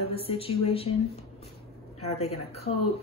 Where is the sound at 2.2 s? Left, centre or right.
Left.